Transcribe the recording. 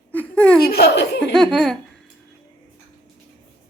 কিভাবে?